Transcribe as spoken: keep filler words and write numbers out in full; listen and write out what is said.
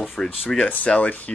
Fridge. So we got a salad here.